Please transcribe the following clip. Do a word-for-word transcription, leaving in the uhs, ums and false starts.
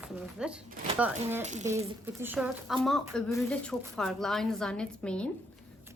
Bu da yine basic bir tişört ama öbürüyle çok farklı. Aynı zannetmeyin.